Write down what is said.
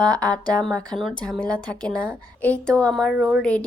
আটা মাখানোর ঝামেলা থাকে না। এই তো আমার রোল রেডি।